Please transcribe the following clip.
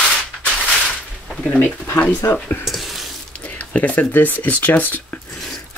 I'm going to make the potties up. Like I said, this is just